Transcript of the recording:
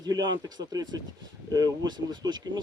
Геліантекса 38 листочків ми.